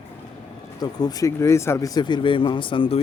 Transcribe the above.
তো খুব শীঘ্রই সার্ভিসে ফিরবে ইমাম হাসান 2।